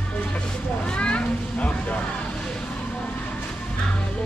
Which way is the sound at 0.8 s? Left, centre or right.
Left.